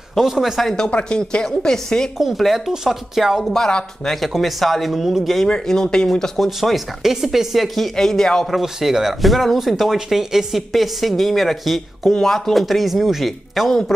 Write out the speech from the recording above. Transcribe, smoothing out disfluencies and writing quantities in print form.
Vamos começar então para quem quer um PC completo, só que quer algo barato, né? Quer começar ali no mundo gamer e não tem muitas condições, cara. Esse PC aqui é ideal para você, galera. Primeiro anúncio, então, a gente tem esse PC gamer aqui com o Athlon 3000G. É um